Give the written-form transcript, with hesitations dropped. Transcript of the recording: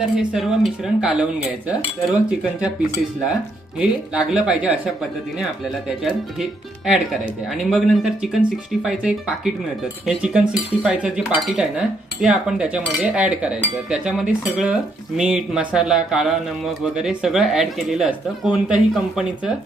तर हे सर्व मिश्रण कालवून घ्यायचं. सर्व चिकनच्या पीसेसला हे लागलं पाहिजे अशा पद्धतीने आपल्याला त्याच्यात हे ॲड करायचं आहे. आणि मग नंतर चिकन 65चं एक पाकिट मिळतं. हे चिकन 65चं जे पाकिट आहे ना, ते आपण त्याच्यामध्ये ॲड करायचं. त्याच्यामध्ये सगळं मीठ, मसाला, काळा नमक वगैरे सगळं ॲड केलेलं असतं. कोणत्याही कंपनीचं.